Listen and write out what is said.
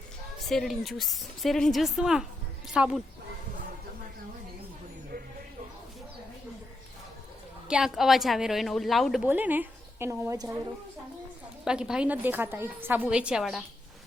શેરડી જ્યુસ, શેરડી જ્યુસ શું આ સાબુન. ક્યાંક અવાજ આવેરો એનો, લાઉડ બોલે ને એનો અવાજ આવેરો. બાકી ભાઈ નથી દેખાતા એ સાબુ વેચ્યાવાળા.